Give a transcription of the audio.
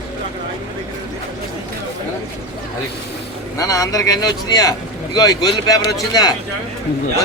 నాన్న అందరికి అన్నీ వచ్చినాయా? ఇగో ఈ గొర్రెల పేపర్ వచ్చిందా?